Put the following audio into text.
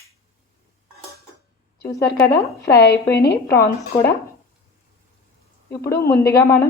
చూసారు కదా, ఫ్రై అయిపోయినాయి ప్రాన్స్ కూడా. ఇప్పుడు ముందుగా మనం